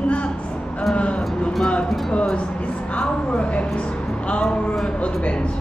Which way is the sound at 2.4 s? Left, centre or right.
Left.